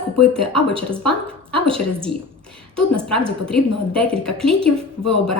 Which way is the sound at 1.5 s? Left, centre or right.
Centre.